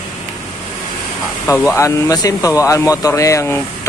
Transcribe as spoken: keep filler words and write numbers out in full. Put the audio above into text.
Bawaan mesin, bawaan motornya yang